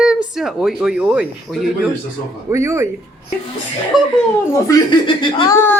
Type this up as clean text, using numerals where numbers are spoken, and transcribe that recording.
Ой-ой-ой. Ой-ой-ой. Боишься, Софа? Ой-ой. А,